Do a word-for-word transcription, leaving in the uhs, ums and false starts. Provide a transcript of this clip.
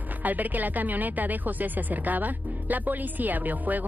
Al ver que la camioneta de José se acercaba, la policía abrió fuego.